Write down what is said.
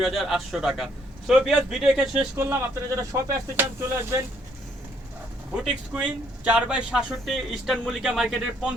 2800 টাকা। So viewers, video এখানে শেষ করলাম। আপনারা যারা শপে আসতে চান চলে আসবেন boutiques queen, 4/67 eastern Mallika মার্কেটের।